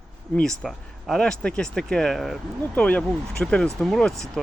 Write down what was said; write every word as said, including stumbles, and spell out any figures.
міста. А решта якесь таке, ну, то я був в чотирнадцятому році, то.